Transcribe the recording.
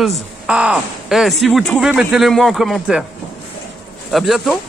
Ah, eh, si vous trouvez, mettez-le moi en commentaire. À bientôt.